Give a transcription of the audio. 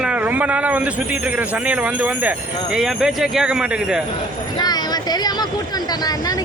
நான் ரொம்ப நாளாக வந்து சுற்றிட்டு இருக்கிறேன் சென்னையில் வந்து வந்து என் பேச்சே கேட்க மாட்டேங்குது. நான் இவன் தெரியாம கூட்டு வந்துட்டேன். நான் என்னன்னு.